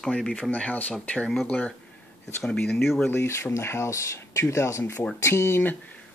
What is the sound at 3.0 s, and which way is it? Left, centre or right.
Speech, left.